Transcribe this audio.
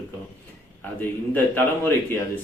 இருக்கும். அது இந்த தலைமுறைக்கு அது.